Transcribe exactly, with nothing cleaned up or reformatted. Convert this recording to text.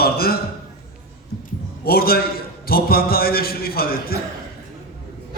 Vardı. Orada toplantıda aynen şunu ifade etti.